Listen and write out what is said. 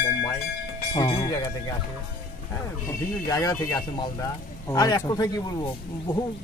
বোম্বাই, বিভিন্ন জায়গা থেকে আসে। হ্যাঁ, বিভিন্ন জায়গা থেকে আসে, মালদা। আর এক কথায় কি বলবো, বহু।